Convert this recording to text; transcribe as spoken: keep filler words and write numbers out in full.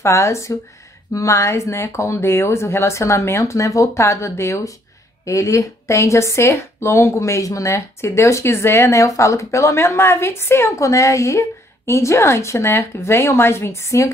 Fácil, mas, né, com Deus, o relacionamento, né, voltado a Deus, ele tende a ser longo mesmo, né? Se Deus quiser, né, eu falo que pelo menos mais vinte e cinco, né, aí em diante, né? Que venham mais vinte e cinco.